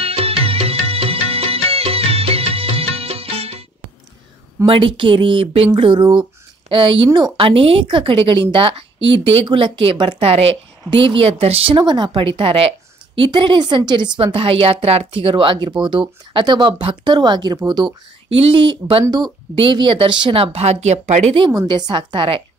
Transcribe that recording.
ಮಡಿಕೇರಿ, ಬೆಂಗಳೂರು, ಇನ್ನು ಅನೇಕ ಕಡೆಗಳಿಂದ ಈ ದೇಗುಲಕ್ಕೆ ಬರ್ತಾರೆ, ದೇವಿಯ ದರ್ಶನವನ್ನು ಪಡಿತಾರೆ. ಇತರೆಡೆ ಸಂಚರಿಸುವಂತಹ ಯಾತ್ರಾರ್ಥಿಗರು ಆಗಿರ್ಬೋದು ಅಥವಾ ಭಕ್ತರು ಆಗಿರ್ಬೋದು, ಇಲ್ಲಿ ಬಂದು ದೇವಿಯ ದರ್ಶನ ಭಾಗ್ಯ ಪಡೆದೇ ಮುಂದೆ ಸಾಕ್ತಾರೆ.